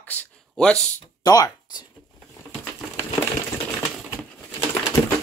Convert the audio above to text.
Let's start.